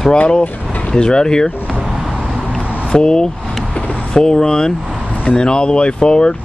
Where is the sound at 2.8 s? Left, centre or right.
Centre.